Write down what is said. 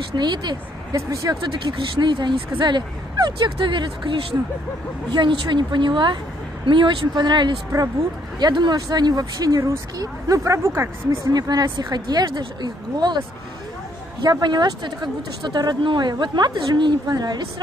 Кришнаиты. Я спросила, кто такие кришнаиты? Они сказали, ну, те, кто верит в Кришну. Я ничего не поняла. Мне очень понравились Прабху. Я думала, что они вообще не русские. Ну, Прабху как? В смысле, мне понравилась их одежда, их голос. Я поняла, что это как будто что-то родное. Вот матаджи мне не понравились.